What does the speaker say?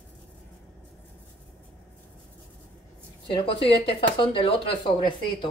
Si no consigue este sazón del otro sobrecito.